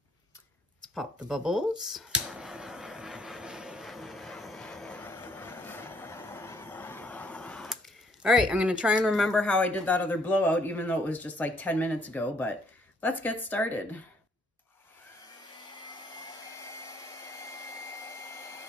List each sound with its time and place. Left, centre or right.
1.3 s speech: centre
2.1 s a sound: centre
3.8 s music: centre
5.0 s vehicle: left
6.7 s vehicle: left
8.2 s speech: centre
9.1 s speech: centre
9.4 s speech: left